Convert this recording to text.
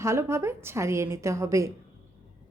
ভালোভাবে ছাড়িয়ে নিতে হবে।